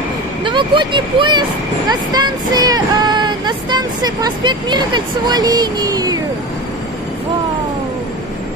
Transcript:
Новогодний поезд на станции Проспект Мира кольцевой линии. Вау!